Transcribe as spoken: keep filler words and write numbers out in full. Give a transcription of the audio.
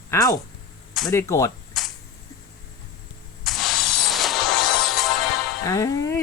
เอ้า ไม่ได้กด เอ้ย